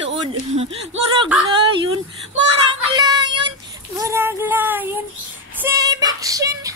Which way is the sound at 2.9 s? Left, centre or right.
Centre.